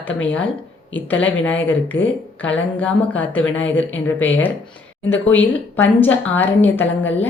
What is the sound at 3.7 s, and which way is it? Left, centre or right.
Speech, left.